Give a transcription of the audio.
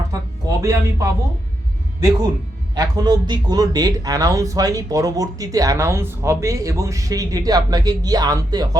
অর্থাৎ কবে আমি পাবো? দেখুন, এখনো অবধি কোনো ডেট অ্যানাউন্স হয়নি, পরবর্তীতে অ্যানাউন্স হবে এবং সেই ডেটে আপনাকে গিয়ে আনতে হবে।